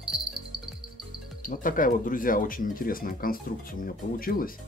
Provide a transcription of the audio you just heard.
Вот такая вот, друзья, очень интересная конструкция у меня получилась.